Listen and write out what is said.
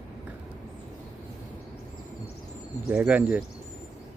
얘가 이제.